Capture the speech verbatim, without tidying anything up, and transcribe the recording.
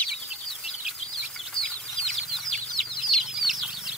(no speech)